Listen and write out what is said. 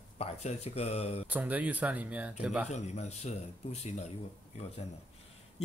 摆在这个总的预算里面，对吧？总的预算里面是不行的，如果这样的。